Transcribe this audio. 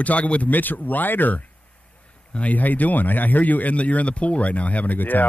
We're talking with Mitch Ryder. How you doing? I hear you're in the pool right now, having a good time.